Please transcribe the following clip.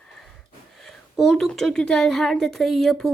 Oldukça güzel, her detayı yapılmış.